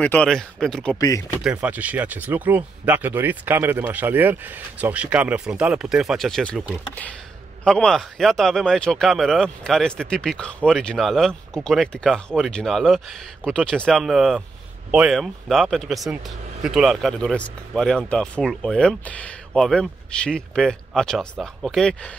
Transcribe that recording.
Dormitoare pentru copii putem face și acest lucru. Dacă doriți, camere de marșalier sau și cameră frontală, putem face acest lucru. Acum, iată, avem aici o cameră care este tipic originală, cu conectica originală, cu tot ce înseamnă OEM, da? Pentru că sunt titulari care doresc varianta full OEM. O avem și pe aceasta, ok?